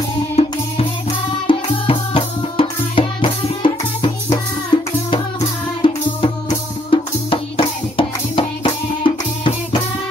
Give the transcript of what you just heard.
जय जयकार हो, आया गणपति का त्योहार हो। हुई घर घर में जय जयकार।